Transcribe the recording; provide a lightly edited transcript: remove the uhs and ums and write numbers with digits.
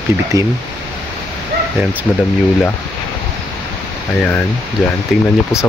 PB team. Ayan si Madam Yula. Ayan, dyan. Tingnan niyo po sa